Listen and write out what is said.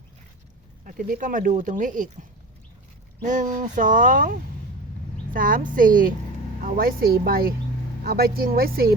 ทีนี้ก็มาดูตรงนี้อีก หนึ่งสอง สามสี่เอาไว้สี่ใบ เอาใบจริงไว้สี่